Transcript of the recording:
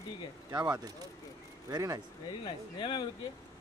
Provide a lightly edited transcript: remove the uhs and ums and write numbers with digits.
ठीक है। क्या बात है, very nice. Very nice. Neha ma'am रुकिए।